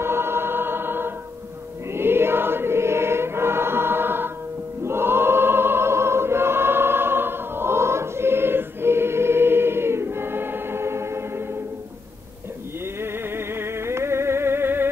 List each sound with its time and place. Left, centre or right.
0.0 s choir: right
13.0 s music: right